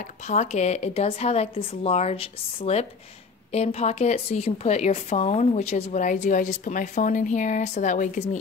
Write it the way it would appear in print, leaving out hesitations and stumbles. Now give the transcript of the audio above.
Pocket, it does have like this large slip in pocket, so you can put your phone, which is what I do. I just put my phone in here so that way it gives me